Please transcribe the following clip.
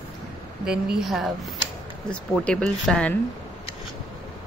Then we have this portable fan.